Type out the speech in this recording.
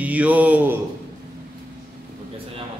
Yodo. ¿Por qué se llama?